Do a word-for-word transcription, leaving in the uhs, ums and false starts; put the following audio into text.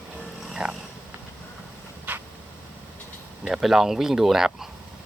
ครับ เดี๋ยวไปลองวิ่งดูนะครับ